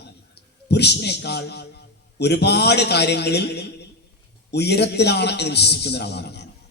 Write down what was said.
പുരുഷനേക്കാൾ ഒരുപാട് കാര്യങ്ങളിൽ ഉയരത്തിലാണ് എന്ന് വിശ്വസിക്കുന്ന ഒരാളാണ് ഞാൻ.